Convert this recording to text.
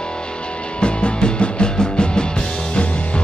(no speech)